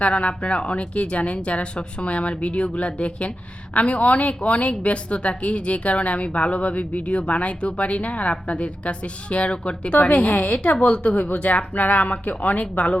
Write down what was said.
কারণ আপনারা অনেকেই জানেন, যারা সবসময় আমার ভিডিওগুলো দেখেন, আমি অনেক অনেক ব্যস্ত থাকি, যে কারণে আমি ভালোভাবে ভিডিও বানাইতেও পারি না আর আপনাদের কাছে শেয়ারও করতে পারি না। হ্যাঁ, এটা বলতে হইব যে আপনারা আমাকে অনেক ভালো।